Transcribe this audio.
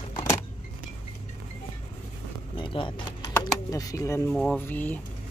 They got the Feeling Mauby.